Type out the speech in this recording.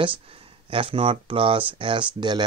S F naught plus S del.